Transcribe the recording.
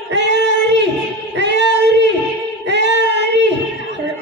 Hari Hari Hari.